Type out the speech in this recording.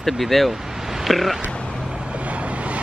Este video.